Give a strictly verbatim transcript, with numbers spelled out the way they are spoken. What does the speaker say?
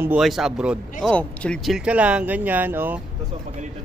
Buhay sa abroad. Oh, chill-chill ka lang, ganyan, oh. Tapos pagalitan.